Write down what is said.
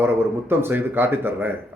அவரை ஒரு முத்தம் செய்து காட்டித் தர்றேன்.